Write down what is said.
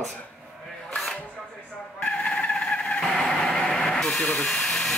So theoretisch.